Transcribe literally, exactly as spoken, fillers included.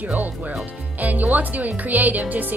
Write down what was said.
Your old world. And you'll want to do it in creative just so